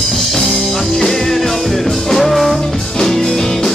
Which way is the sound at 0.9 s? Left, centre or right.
Centre.